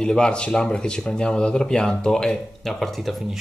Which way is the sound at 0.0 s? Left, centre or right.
Centre.